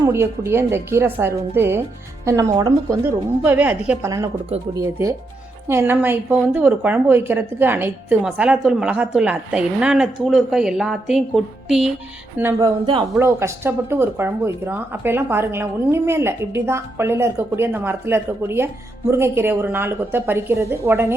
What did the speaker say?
முடியக்கூடிய இந்த கீரை சாறு வந்து நம்ம உடம்புக்கு வந்து ரொம்பவே அதிக பலனை கொடுக்கக்கூடியது. நம்ம இப்போ வந்து ஒரு குழம்பு வைக்கிறதுக்கு அனைத்து மசாலாத்தூள், மிளகாத்தூள், அத்தை என்னென்ன தூள் இருக்கோ எல்லாத்தையும் கொட்டி நம்ம வந்து அவ்வளோ கஷ்டப்பட்டு ஒரு குழம்பு வைக்கிறோம். அப்போல்லாம் பாருங்களேன், ஒன்றுமே இல்லை. இப்படி தான் கொல்லையில் இருக்கக்கூடிய அந்த மரத்தில் இருக்கக்கூடிய முருங்கைக்கீரையை ஒரு 4 கொத்தை பறிக்கிறது, உடனே.